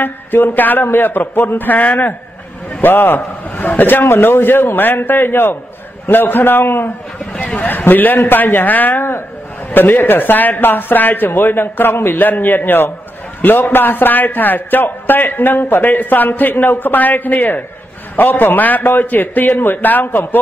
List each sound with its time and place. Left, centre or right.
0.0 s a man's voice: left
7.3 s a man's voice: left